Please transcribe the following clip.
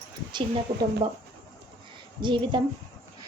చిన్న కుటుంబం జీవితం.